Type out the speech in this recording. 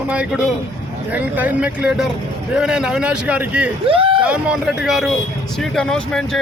నాయకుడు, young dynamic leader Devineni Avinash గారికి జగన్మోహన్ రెడ్డి గారు సీట్ అనౌన్స్మెంట్.